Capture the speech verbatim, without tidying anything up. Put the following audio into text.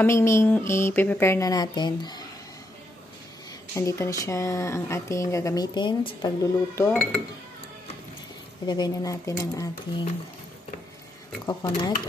Kamingming, i-prepare na natin. Nandito na siya ang ating gagamitin sa pagluluto. Ilagay na natin ang ating coconut.